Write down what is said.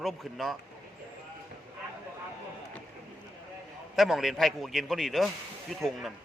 ร่มขึ้นเนาะ แต่หมองเรียนไพ่กูก็เย็นก็ดีเด้ออยู่ทงนั่น